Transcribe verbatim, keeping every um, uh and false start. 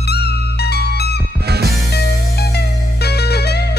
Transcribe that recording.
(no speech)